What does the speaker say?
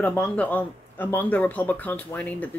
But among the Republicans winning the